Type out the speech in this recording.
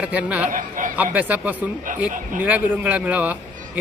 विद्यार्थ्यांना अभ्यासापासून एक निळा विरंगुळा मिळावा.